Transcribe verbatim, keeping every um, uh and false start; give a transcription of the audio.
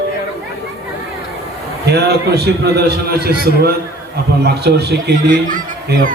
ह्या कृषी प्रदर्शनाची सुरुवात आपण मागच्या वर्षी केली. हे.